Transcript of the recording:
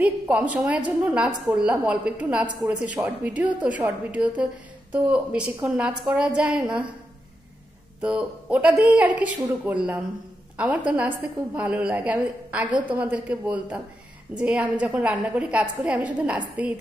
কম সময়ের জন্য নাচ করলাম, অল্প একটু নাচ করেছি, শর্ট ভিডিও তো, শর্ট ভিডিওতে তো বেশিক্ষণ নাচ করা যায় না, তো ওটা দিয়েই আর কি শুরু করলাম। আমার তো নাচতে খুব ভালো লাগে। আমি আগেও তোমাদেরকে বলতাম যে আমি যখন রান্না করি, কাজ করি, আমি শুধু নাচতেই।